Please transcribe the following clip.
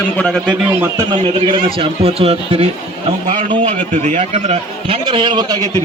ಕೊಡಾಕತ್ತೀರಿ ನೀವು. ಮತ್ತೆ ನಮ್ಮ ಎದುರುಗಡೆ ಶಾಂಪು ಹಚ್ಚುತ್ತೀರಿ. ನಮ್ಗೆ ಭಾಳ ನೋವಾಗತ್ತಿದೆ. ಯಾಕಂದ್ರ ಹೆಂಗಾರ ಹೇಳ್ಬೇಕಾಗೈತಿ.